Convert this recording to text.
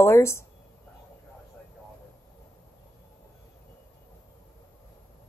Dollars.